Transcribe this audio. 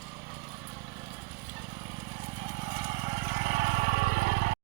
(no speech)